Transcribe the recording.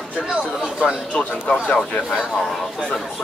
这个路段做成高架，我觉得还好啊，不是很困。